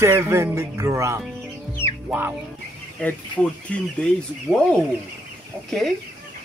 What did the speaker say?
7 grams. Wow. At 14 days. Whoa. Okay.